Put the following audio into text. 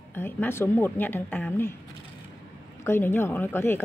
Đấy, mã số 1 nhạn tháng 8 này. Cây nó nhỏ, nó có thể.